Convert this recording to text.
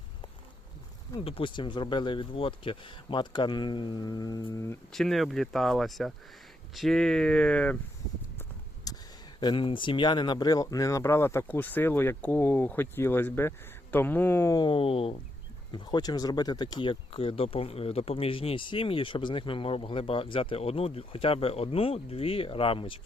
Ну, допустимо, зробили відводки, матка чи не обліталася, чи сім'я не набрала таку силу, яку хотілося би. Тому хочемо зробити такі, як допоміжні сім'ї, щоб з них ми могли б взяти одну, хоча б одну-дві рамочки.